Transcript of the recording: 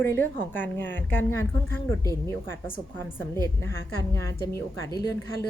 ในเรื่องของการงาน การงานค่อนข้างโดดเด่น มีโอกาสประสบความสำเร็จนะคะ การงานจะมีโอกาสได้เลื่อนขั้นเลื่อน